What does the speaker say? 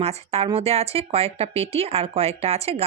মাছ। তার মধ্যে আছে কয়েকটা পেটি আর কয়েকটা আছে।